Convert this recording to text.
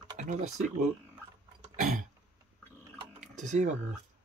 Another sequel to Sabrewulf.